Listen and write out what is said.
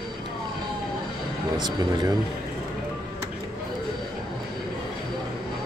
Last spin again.